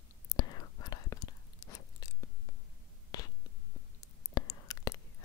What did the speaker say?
But I.